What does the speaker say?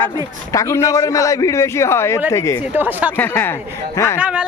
ঠাকুরনগরের মেলায় ভিড় বেশি হয় এর থেকে। হ্যাঁ।